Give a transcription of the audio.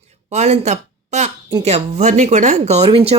వాళ్ళని తప్ప ఇంకెవ్వరిని కూడా గౌరవించే.